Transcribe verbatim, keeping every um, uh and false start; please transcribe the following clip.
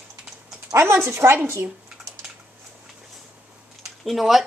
I'm unsubscribing to you. You know what?